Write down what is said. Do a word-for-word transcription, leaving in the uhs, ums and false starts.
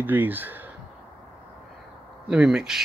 Degrees. Let me make sure.